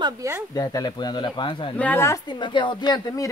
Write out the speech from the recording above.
Más bien. Ya está le poniendo la panza. Me da lástima. Es que los dientes, mire.